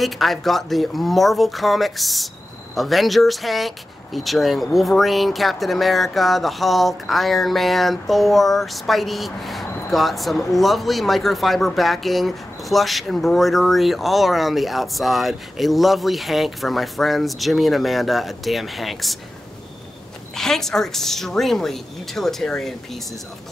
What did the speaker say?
I've got the Marvel Comics Avengers Hank, featuring Wolverine, Captain America, the Hulk, Iron Man, Thor, Spidey. We've got some lovely microfiber backing, plush embroidery all around the outside. A lovely hank from my friends Jimmy and Amanda at Damn Hanks. Hanks are extremely utilitarian pieces of